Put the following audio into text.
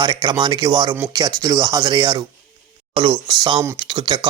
కార్యక్రమానికి వారు ముఖ్య అతిథులుగా హాజరయ్యారు. పలు సాంస్కృతిక.